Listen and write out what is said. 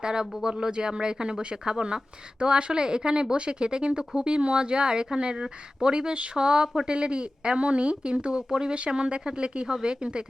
তারা বললো যে আমরা এখানে বসে খাবো না। তো আসলে এখানে বসে খেতে কিন্তু খুবই মজা। আর এখানের পরিবেশ সব হোটেলেরই এমনই, কিন্তু পরিবেশ এমন দেখালে কি হবে, কিন্তু।